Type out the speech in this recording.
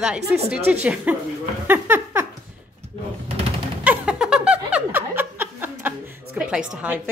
That existed, did you? It's a good place to hide.